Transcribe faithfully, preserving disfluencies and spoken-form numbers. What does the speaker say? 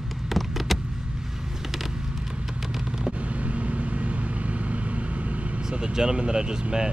So the gentleman that I just met